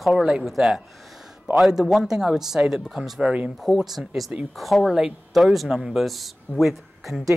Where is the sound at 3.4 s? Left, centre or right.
Centre.